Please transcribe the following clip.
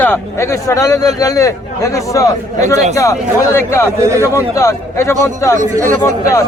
2100 ডালে ডালে 2100, 100 টাকা, 50 টাকা, 150, 150, 150।